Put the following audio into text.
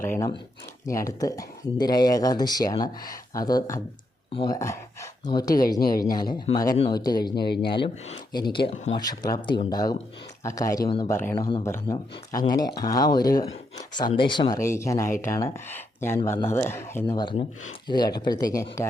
പറയണം. ഇനി അടുത്ത് ഇന്ദിരാ ഏകാദശിയാണ്. അത് നോറ്റ് കഴിഞ്ഞ് കഴിഞ്ഞാൽ, മകൻ നോറ്റ് കഴിഞ്ഞ് കഴിഞ്ഞാലും എനിക്ക് മോക്ഷപ്രാപ്തി ഉണ്ടാകും. ആ കാര്യമൊന്ന് പറയണമെന്ന് പറഞ്ഞു. അങ്ങനെ ആ ഒരു സന്ദേശം അറിയിക്കാനായിട്ടാണ് ഞാൻ വന്നത് എന്ന് പറഞ്ഞു. ഇത് കേട്ടപ്പോഴത്തേക്ക്.